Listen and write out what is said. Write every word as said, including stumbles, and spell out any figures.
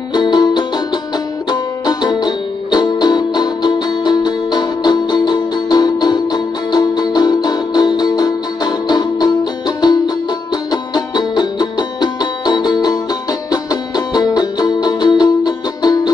(no speech)